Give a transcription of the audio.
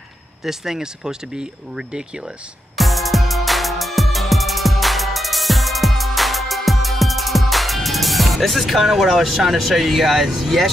This thing is supposed to be ridiculous. This is kind of what I was trying to show you guys.